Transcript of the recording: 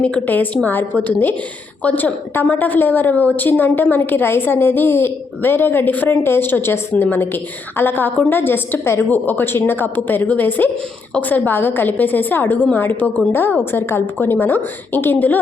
మీకు టేస్ట్ మారిపోతుంది. కొంచెం టమాటా ఫ్లేవర్ వచ్చిందంటే మనకి రైస్ అనేది వేరేగా డిఫరెంట్ టేస్ట్ వచ్చేస్తుంది మనకి. అలా కాకుండా జస్ట్ పెరుగు, ఒక చిన్న కప్పు పెరుగు వేసి ఒకసారి బాగా కలిపేసేసి అడుగు మాడిపోకుండా ఒకసారి కలుపుకొని మనం ఇంక ఇందులో.